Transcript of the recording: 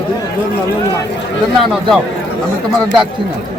না না, যাও, আমি তোমার ডাকছি না।